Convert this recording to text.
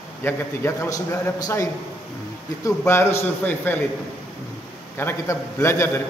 Yang ketiga, kalau sudah ada pesaing, itu baru survei valid. Karena kita belajar dari